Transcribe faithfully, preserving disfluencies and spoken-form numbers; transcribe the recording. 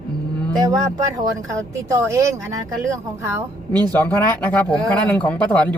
แต่ว่าป้าถอนเขาติดต่อเอง อันนั้นก็เรื่องของเขา มีสองคณะนะครับผม เออ คณะหนึ่งของป้าถอนอยู่